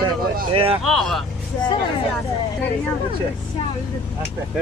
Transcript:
Aspetta.